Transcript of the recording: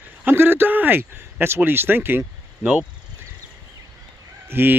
I'm going to die. That's what he's thinking. Nope. He